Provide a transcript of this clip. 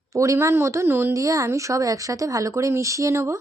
পরিমাণ মতো নুন দিয়ে আমি সব একসাথে ভালো করে মিশিয়ে নেব।